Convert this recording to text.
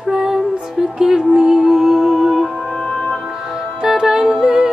Friends, forgive me that I live.